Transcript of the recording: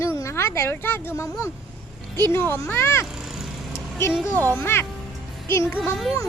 หนึ่งนะคะ แต่รสชาติคือมะม่วง กลิ่นหอมมาก กลิ่นคือหอมมาก กลิ่นคือมะม่วง